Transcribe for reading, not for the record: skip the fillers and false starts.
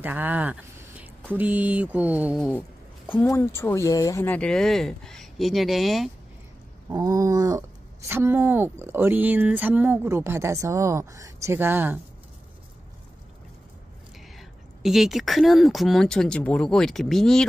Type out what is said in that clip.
그리고 구몬초의 하나를 예전에 삽목, 어린 삽목으로 받아서 제가 이게 이렇게 크는 구몬초인지 모르고 이렇게 미니로.